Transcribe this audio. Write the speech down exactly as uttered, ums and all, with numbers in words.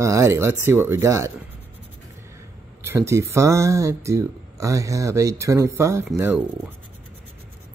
Alrighty, let's see what we got. twenty-five. Do I have a twenty-five? No.